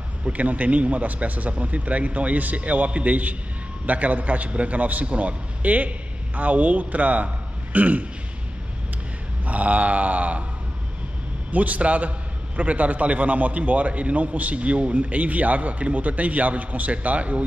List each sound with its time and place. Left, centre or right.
0.2 s a man's voice: right
7.7 s throat clearing: right
9.5 s a man's voice: right
11.5 s a man's voice: right